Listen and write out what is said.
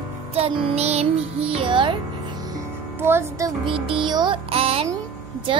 The name here. Pause the video and just.